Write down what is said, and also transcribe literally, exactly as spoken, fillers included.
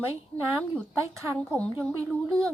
ไหมน้ำอยู่ใต้คางผมยังไม่รู้เรื่อง